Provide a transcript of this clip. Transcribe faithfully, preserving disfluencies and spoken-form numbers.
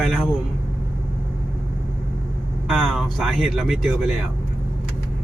ไปแล้วครับผม อ้าว สาเหตุเราไม่เจอไปแล้ว